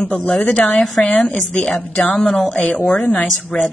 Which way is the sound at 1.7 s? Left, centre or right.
Centre.